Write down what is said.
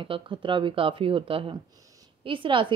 का खतरा भी काफ़ी होता है। इस राशि।